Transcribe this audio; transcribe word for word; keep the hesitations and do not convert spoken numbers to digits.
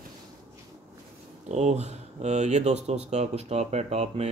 तो ये दोस्तों उसका कुछ टॉप है। टॉप में।